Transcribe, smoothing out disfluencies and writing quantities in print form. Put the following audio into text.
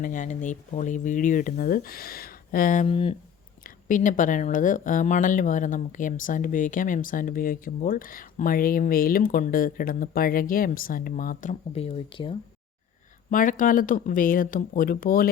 ഞാനിന്ന് ഇപ്പോൾ ഈ വീഡിയോ ഇടുന്നത്. പിന്നെ പറയാനുള്ളത്, മണലിന് പകരം നമുക്ക് എംസാൻഡ് ഉപയോഗിക്കാം. എംസാൻഡ് ഉപയോഗിക്കുമ്പോൾ മഴയും വെയിലും കൊണ്ട് കിടന്ന് പഴകിയ എംസാൻഡ് മാത്രം ഉപയോഗിക്കുക. മഴക്കാലത്തും വെയിലത്തും ഒരുപോലെ.